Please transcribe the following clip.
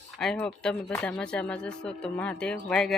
I hope તમે બધા મજામાં જશો. તો મહાદેવ વાયગા.